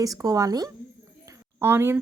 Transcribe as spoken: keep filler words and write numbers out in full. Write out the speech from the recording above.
వేసుకోవాలి. ఆనియన్స్.